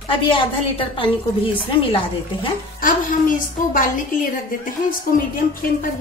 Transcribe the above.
अब ये आधा लीटर पानी को भी इसमें मिला देते हैं। अब हम इसको उबालने के लिए रख देते हैं। इसको मीडियम फ्लेम पर।